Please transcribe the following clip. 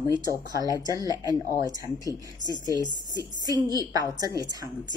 做 collagen และ NO 的产品，是一个信誉保证的厂。